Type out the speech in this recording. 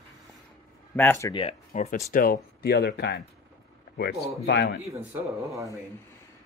mastered yet, or if it's still the other kind, where it's violent. Even so, I mean,